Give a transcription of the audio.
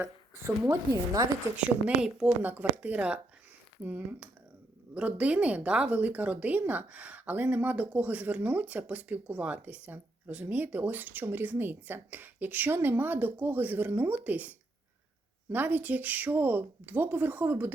Самотньою, навіть якщо в неї повна квартира родини, да, велика родина, але нема до кого звернутися, поспілкуватися. Розумієте, ось в чому різниця. Якщо нема до кого звернутись, навіть якщо двоповерховий будинок,